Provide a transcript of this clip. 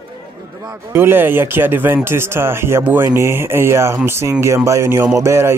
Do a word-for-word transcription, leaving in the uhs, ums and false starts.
Shule ya Kiadventista ya Bweni ya msingi ambayo ni Omobera.